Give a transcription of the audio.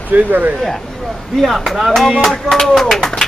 Cesare. Via, bravi. Ciao Marco!